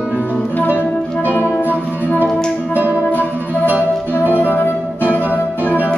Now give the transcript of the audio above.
(no speech)